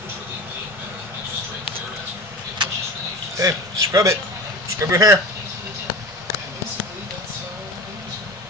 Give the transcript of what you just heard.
Okay, scrub it. Scrub your hair.